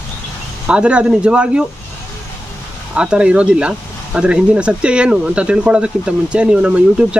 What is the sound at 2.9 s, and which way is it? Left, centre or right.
Speech, centre.